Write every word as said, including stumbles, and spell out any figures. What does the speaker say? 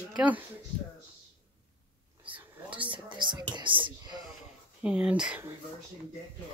There we go. So I'll just set this like this. And